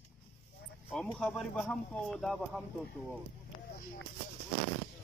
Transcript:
او مو خبرې به هم کوو، دا به هم تاسو واورئ.